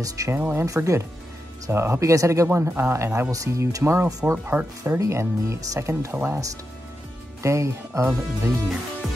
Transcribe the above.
This channel and for good. So I hope you guys had a good one, and I will see you tomorrow for part 30 and the second to last day of the year.